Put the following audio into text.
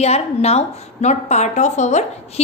Are now not part of our.